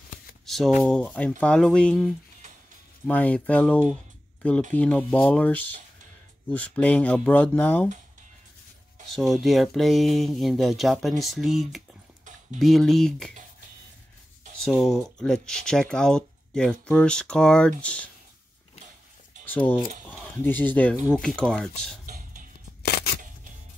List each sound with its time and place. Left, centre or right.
0.5 s speech: centre
3.1 s speech: centre
9.1 s speech: centre
14.6 s speech: centre
19.4 s a sound: centre
20.1 s speech: centre
22.0 s music: right
22.8 s scissors: left